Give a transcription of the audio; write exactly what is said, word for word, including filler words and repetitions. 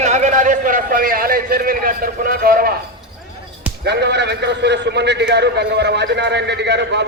నాగనాథేశ్వర స్వామి ఆలయ చైర్మన్ గారి తరఫున గౌరవ గంగవరం వెంకటేశ్వర సుమన్ రెడ్డి గారు, గంగవరం ఆదినారాయణ రెడ్డి గారు, బాబు.